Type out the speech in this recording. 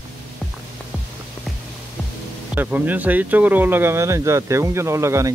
자, 범륜사 이쪽으로 올라가면은 이제 대웅전 올라가는.